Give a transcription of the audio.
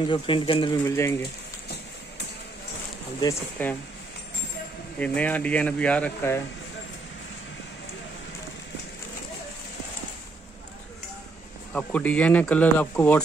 जो प्रिंट के अंदर भी मिल जाएंगे, आप देख सकते हैं। ये नया डिजाइन अभी आ रखा है। आपको डिजाइन है, कलर आपको व्हाट्सएप।